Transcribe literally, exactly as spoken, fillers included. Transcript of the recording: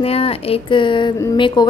एक मेकओवर।